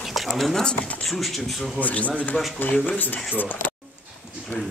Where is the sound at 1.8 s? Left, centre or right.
Left.